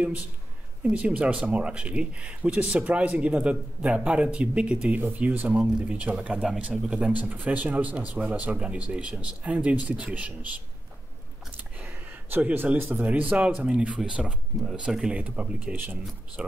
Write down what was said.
In museums there are some more actually, which is surprising given the apparent ubiquity of use among individual academics and professionals, as well as organizations and institutions. So here's a list of the results. I mean, if we sort of circulate the publication sort